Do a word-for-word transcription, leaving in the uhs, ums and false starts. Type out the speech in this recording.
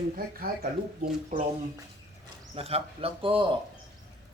คล้ายๆกับรูปวงกลม นะครับ แล้วก็